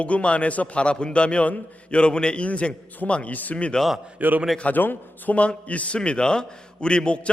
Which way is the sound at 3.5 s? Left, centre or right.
Left.